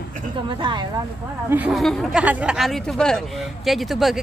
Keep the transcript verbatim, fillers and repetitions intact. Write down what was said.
มันก็มาถ่ายเราหรือว่าเรา ก็อายูทูบเบอร์เจ๊ยูทูบเบอร์.